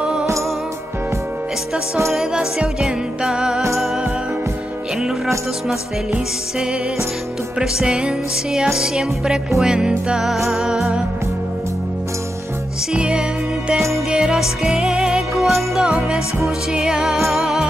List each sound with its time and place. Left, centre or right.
0.0 s music: centre
2.1 s music: centre
7.5 s music: centre
12.9 s music: centre